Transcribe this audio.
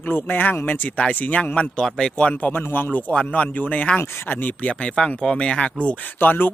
ลูกในฮังแม่นสิตายสิยั่งมันตอดไปก่อนเพราะมันห่วงลูกอ่อนนอนอยู่ในฮังอันนี้เปรียบให้ฟังพ่อแม่ฮักลูกตอนลูก